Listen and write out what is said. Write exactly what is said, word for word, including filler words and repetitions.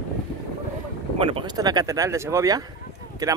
Bueno, pues esto es la Catedral de Segovia, que era